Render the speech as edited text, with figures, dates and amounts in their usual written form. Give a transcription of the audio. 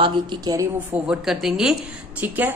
आगे की कह रही है वो फॉरवर्ड कर देंगे, ठीक है।